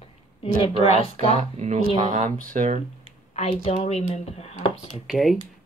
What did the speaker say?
Nebraska, New Hampshire. I don't remember Hampshire. Okay.